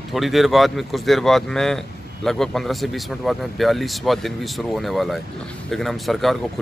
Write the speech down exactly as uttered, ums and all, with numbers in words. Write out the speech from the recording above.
थोड़ी देर बाद में, कुछ देर बाद में, लगभग पंद्रह से बीस मिनट बाद में बयालीसवां दिन भी शुरू होने वाला है। लेकिन हम सरकार को।